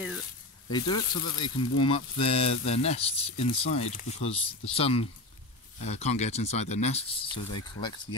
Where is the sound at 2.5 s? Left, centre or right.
Left.